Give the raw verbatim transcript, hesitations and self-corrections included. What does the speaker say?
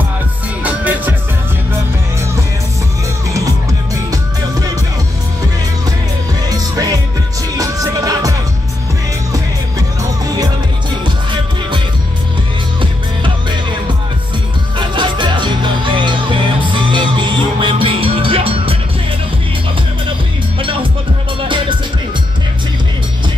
Y C. It's just that Jigga Man, P M C and B U M B. And we be big pimpin', spend the cheese. Check it out now. Big pimpin' on B L A D. And we be big pimpin' up in N Y C. I like that. Jigga Man, P M C and B U M B. Yeah, and a can of P, a criminal B, enough for criminal Anderson Lee, M T V.